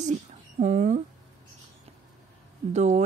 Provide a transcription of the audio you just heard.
1, 2.